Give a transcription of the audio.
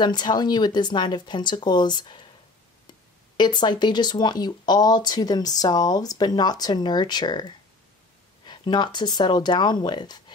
I'm telling you, with this Nine of Pentacles, it's like they just want you all to themselves, but not to nurture, not to settle down with.